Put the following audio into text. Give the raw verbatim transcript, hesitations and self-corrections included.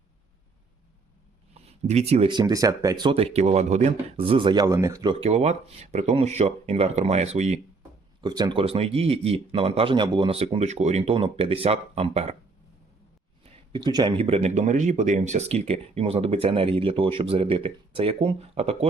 дві цілих сімдесят п'ять сотих кіловат годин з заявлених трьох кіловат, при тому, що інвертор має свої коефіцієнт корисної дії і навантаження було на секундочку орієнтовно п'ятдесят ампер. Підключаємо гібридник до мережі, подивимося, скільки йому знадобиться енергії для того, щоб зарядити цей акум, а також